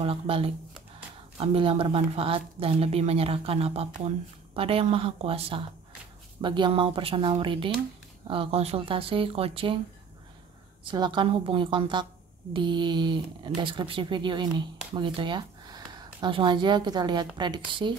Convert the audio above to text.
Bolak-balik. Ambil yang bermanfaat dan lebih menyerahkan apapun pada Yang Maha Kuasa. Bagi yang mau personal reading, konsultasi, coaching, silakan hubungi kontak di deskripsi video ini, begitu ya. Langsung aja kita lihat prediksi.